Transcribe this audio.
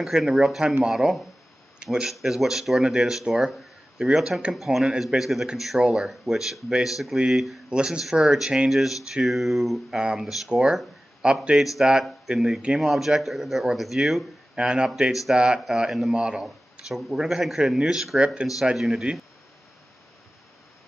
Creating the real-time model, which is what's stored in the data store. The real-time component is basically the controller, which basically listens for changes to the score, updates that in the game object or the view, and updates that in the model. So we're going to go ahead and create a new script inside Unity.